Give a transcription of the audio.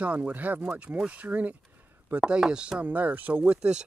Would have much moisture in it, but there is some there. So with this